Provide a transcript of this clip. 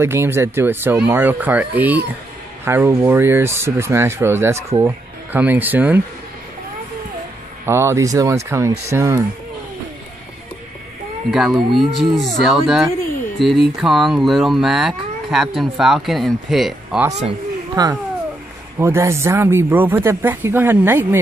The games that do it. So Mario Kart 8, Hyrule Warriors, Super Smash Bros. That's cool. Coming soon. Oh, these are the ones coming soon. We got Luigi, Zelda, Diddy Kong, Little Mac, Captain Falcon, and Pit. Awesome. Huh. Well, that zombie, bro. Put that back. You're gonna have nightmares.